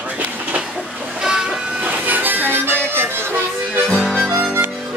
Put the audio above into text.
Train wreck up.